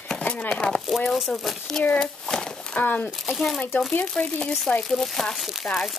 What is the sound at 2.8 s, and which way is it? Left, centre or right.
Speech, left.